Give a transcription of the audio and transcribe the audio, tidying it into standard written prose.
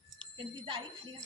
त्यांची जाळी खाली.